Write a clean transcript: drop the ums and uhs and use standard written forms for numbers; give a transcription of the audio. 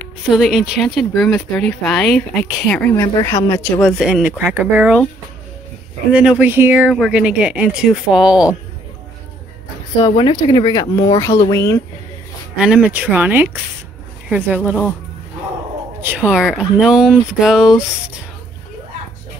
So the Enchanted Broom is $35. I can't remember how much it was in the Cracker Barrel. And then over here, we're going to get into fall. So I wonder if they're going to bring up more Halloween animatronics. Here's our little chart of gnomes, ghosts.